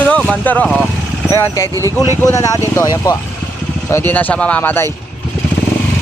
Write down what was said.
No, mandar oh. Ayan, kahit iliko-liko na natin to. Ayan po. So hindi na siya mamamatay.